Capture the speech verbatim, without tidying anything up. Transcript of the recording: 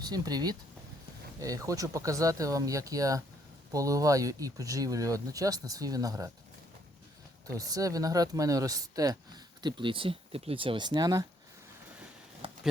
Всім привіт! Е, Хочу показати вам, як я поливаю і підживлюю одночасно свій виноград. Тобто це виноград в мене росте в теплиці, теплиця весняна.